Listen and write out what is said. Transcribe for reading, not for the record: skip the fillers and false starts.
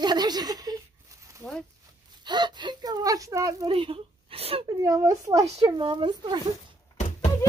The other day. What? Go watch that video when you almost sliced your mama's throat. I